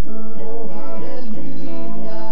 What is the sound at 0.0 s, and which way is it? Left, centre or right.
Music, right.